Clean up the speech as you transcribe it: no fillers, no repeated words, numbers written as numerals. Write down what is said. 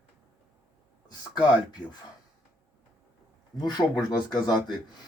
Скальпів. Ну, що можна сказати?